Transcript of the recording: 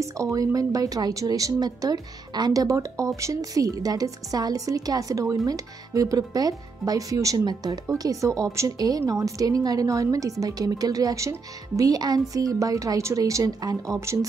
Ointment by trituration method, and about option C, that is salicylic acid ointment, we prepare by fusion method. Okay, so option A, non-staining iodine ointment, is by chemical reaction, B and C by trituration, and option